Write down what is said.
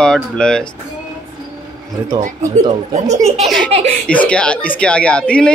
God bless. अरे तो होता है। इसके आगे आती ही नहीं।